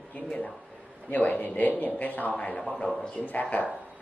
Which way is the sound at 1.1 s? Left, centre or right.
Left.